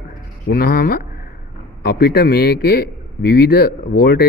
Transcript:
වුණාම අපිට මේකේ විවිධ වෝල්ටේජ්.